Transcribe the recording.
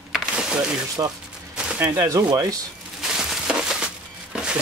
That usual stuff. And as always,